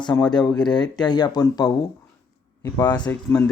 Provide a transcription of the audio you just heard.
समाध्या वगैरे आहेत, त्याही आपण पाहू. हे पहा, असं एक मंदिर.